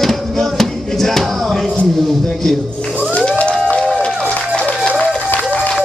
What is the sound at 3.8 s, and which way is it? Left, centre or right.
Music, centre.